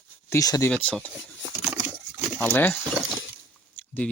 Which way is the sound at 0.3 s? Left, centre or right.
Left.